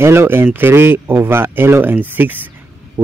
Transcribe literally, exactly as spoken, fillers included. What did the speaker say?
L N three over L N six.